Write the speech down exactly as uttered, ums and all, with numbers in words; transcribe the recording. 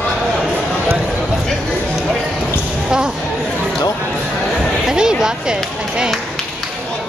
Oh. No? I think he blocked it, I think.